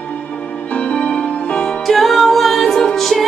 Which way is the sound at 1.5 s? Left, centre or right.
Left.